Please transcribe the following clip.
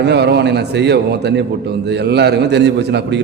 வருவானே, நான் செய்யவும் தண்ணியை போட்டு வந்து எல்லாருக்குமே தெரிஞ்சு போச்சு நான் குடிக்க.